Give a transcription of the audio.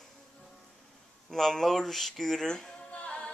My motor scooter.